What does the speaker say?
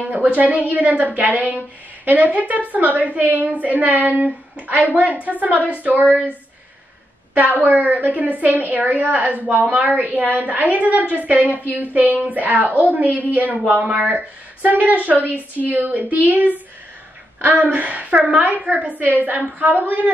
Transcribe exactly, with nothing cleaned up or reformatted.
Which I didn't even end up getting. And I picked up some other things, and then I went to some other stores that were like in the same area as Walmart, and I ended up just getting a few things at Old Navy and Walmart. So I'm gonna show these to you. These, um, for my purposes, I'm probably gonna